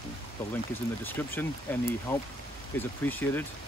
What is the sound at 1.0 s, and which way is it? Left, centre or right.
Speech, centre.